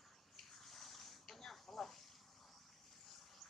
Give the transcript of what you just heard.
Banyak malah.